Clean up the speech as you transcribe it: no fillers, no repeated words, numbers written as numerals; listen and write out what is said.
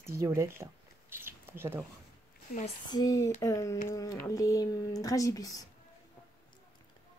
Violette là. J'adore. Moi, c'est les dragibus.